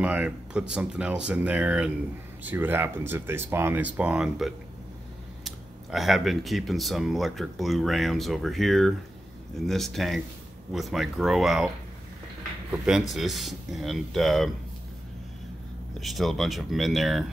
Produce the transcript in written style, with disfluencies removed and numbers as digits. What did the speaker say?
I put something else in there and see what happens. If they spawn, they spawn. But I have been keeping some electric blue rams over here in this tank with my grow out kribensis, and there's still a bunch of them in there.